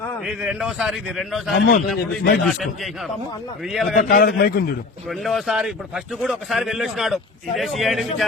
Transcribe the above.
ఇది రెండోసారి మైక్ తీసుకో. అటెంప్ట్ చేసినారు. రియల్ గా కాలర్కి మైక్ ఉంది చూడు. రెండోసారి ఇప్పుడు ఫస్ట్ కూడా ఒకసారి వెళ్ళొచ్చినాడు ఇదే సిఐడి.